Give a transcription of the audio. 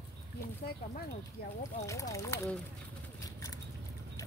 กินใส่กะมังเอาเกียร์อบเอาอบเอาโลด เออ